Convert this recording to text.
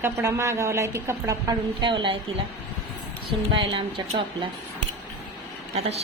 कपडा मागावलाय, ती कपडा फाडून ठेवलाय तिला सुनबाईला आमच्या टॉपला आता.